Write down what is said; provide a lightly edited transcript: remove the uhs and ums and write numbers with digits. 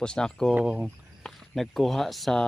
Tapos na ako nagkuha sa